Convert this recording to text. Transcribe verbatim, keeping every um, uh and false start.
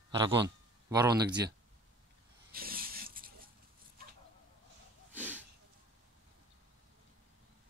Арагон, вороны где?